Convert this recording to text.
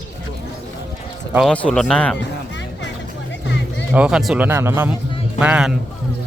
อ๋อ สูตรรดน้ำ อ๋อ คันสูตรรดน้ำแล้วมา